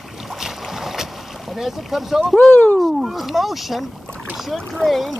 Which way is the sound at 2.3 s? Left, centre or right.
Left.